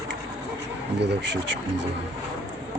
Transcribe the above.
Bunda da bir şey çıkmaz abi.